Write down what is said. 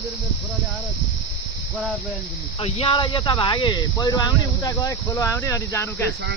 अब यहाँबाट यता भागे पहिरो आउने, उता गए खोलो आउने, अनि जानु कहाँ?